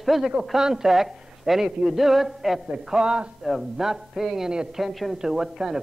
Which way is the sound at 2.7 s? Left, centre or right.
Centre.